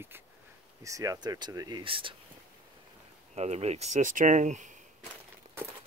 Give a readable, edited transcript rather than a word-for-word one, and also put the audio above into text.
You see out there to the east. Another big cistern.